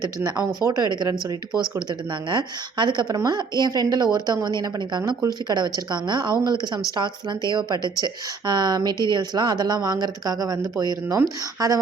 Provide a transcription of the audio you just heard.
இருந்தேன். அவங்க ஃபோட்டோ எடுக்கிறேன்னு சொல்லிட்டு போஸ்ட் கொடுத்துட்டு இருந்தாங்க. அதுக்கப்புறமா என் ஃப்ரெண்டில் ஒருத்தவங்க வந்து என்ன பண்ணியிருக்காங்கன்னா, குல்ஃபி கடை வச்சுருக்காங்க. அவங்களுக்கு சம் ஸ்டாக்ஸ்லாம் தேவைப்பட்டுச்சு, மெட்டீரியல்ஸ்லாம். அதெல்லாம் வாங்குறதுக்காக வந்து போயிருந்தோம். அதை.